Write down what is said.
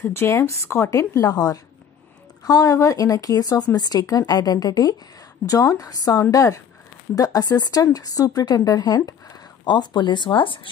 James Scott in Lahore. However, in a case of mistaken identity, John Saunder, the assistant superintendent of police, was